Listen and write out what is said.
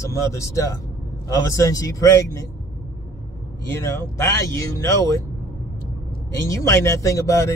Some other stuff. All of a sudden she pregnant, you know, by you, know it. And you might not think about it.